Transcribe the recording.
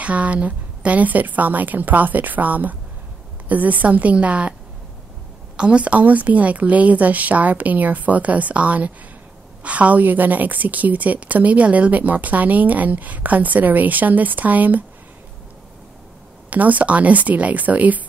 Can benefit from, I can profit from? Is this something that almost being like laser sharp in your focus on how you're going to execute it? So maybe a little bit more planning and consideration this time. And also honesty, like, so if